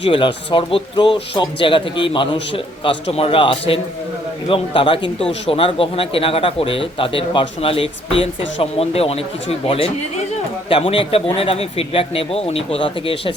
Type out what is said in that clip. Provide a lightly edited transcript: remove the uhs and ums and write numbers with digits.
Jewellers সর্বত্র সব জায়গা থেকেই মানুষ, কাস্টমাররা আসেন এবং তারা কিন্তু সোনার গহনা কেনাকাটা করে তাদের পার্সোনাল এক্সপিরিয়েন্সের সম্বন্ধে অনেক কিছুই বলেন। তেমনই একটা বোনের আমি ফিডব্যাক নেব, উনি কোথা থেকে এসেছেন।